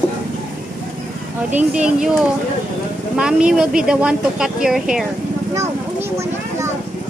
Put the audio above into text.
Oh, Ding Ding, you. Mommy will be the one to cut your hair. No, only when it's long.